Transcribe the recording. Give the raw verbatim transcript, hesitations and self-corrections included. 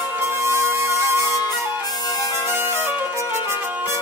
(no speech)